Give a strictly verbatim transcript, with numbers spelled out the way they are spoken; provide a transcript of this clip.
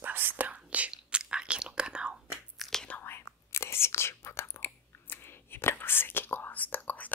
Bastante aqui no canal, que não é desse tipo, tá bom? E pra você que gosta, gosta,